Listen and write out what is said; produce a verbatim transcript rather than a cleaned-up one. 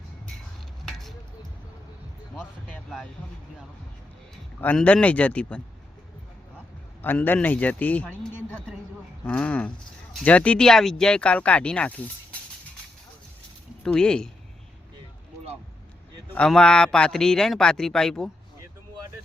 મસ્ત ટેપ લાવ્યો છો બીજી આ. અંદર નહીં જતી પણ, અંદર નહીં જતી. ફણીને દેન થત રહી જો. હમ જતી હતી. આ વિદ્યાએ કાલ કાઢી નાખી. તું એ આમાં આ પાતરી રહે ને, પાતરી પાઇપો.